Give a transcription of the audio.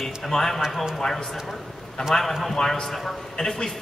Am I on my home wireless network? Am I on my home wireless network? And if we